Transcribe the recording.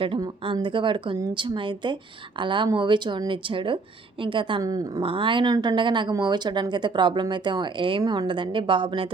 అందుకే వాడు కొంచెం అయితే అలా మూవీ చూడనిచ్చాడు. ఇంకా మా ఆయన ఉంటుండగా నాకు మూవీ చూడడానికి అయితే ప్రాబ్లం అయితే ఏమీ ఉండదండి. బాబునైతే.